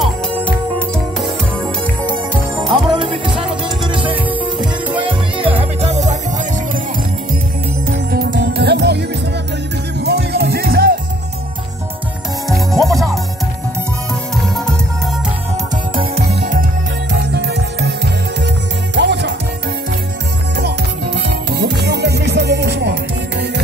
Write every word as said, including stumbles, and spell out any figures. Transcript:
Abraham mi decide lo twenty twenty-six. Beginning blo every year, hemi taem we bae hemi tanis i go nomo. Therefore, yumi stap ya blo yumi give glory i go lo Jesus. One more time. One more time. Come on. Look, look, let me start one more.